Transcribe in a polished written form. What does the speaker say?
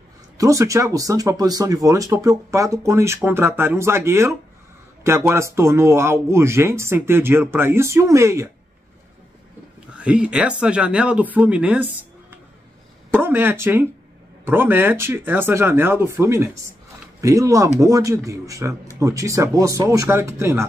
Trouxe o Thiago Santos para a posição de volante. Estou preocupado quando eles contratarem um zagueiro, que agora se tornou algo urgente, sem ter dinheiro para isso, e um meia. Aí, essa janela do Fluminense promete, hein? Promete essa janela do Fluminense. Pelo amor de Deus, né? Notícia boa só os caras que treinaram.